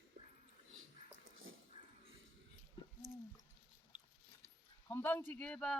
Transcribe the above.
건방지게 해봐.